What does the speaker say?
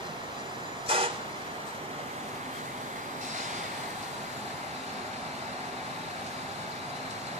(no speech)